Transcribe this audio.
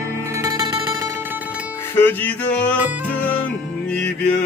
거짓없던 이별.